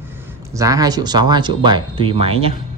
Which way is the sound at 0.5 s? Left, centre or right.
Centre.